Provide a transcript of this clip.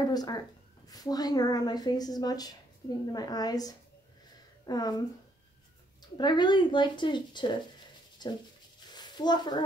Eyebrows aren't flying around my face as much, getting into my eyes. But I really like to fluff her.